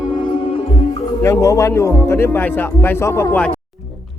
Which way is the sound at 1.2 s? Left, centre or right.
Centre.